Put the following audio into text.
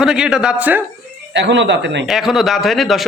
এখনো কি এটা দাঁতছে? এখনো দাঁতে নেই। এখনো দাঁত হয়নি। দর্শক।